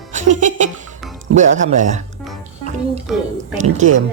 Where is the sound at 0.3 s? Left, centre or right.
Centre.